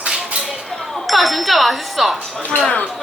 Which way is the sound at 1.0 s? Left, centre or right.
Centre.